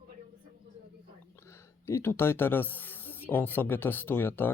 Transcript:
I tutaj teraz on sobie testuje, tak?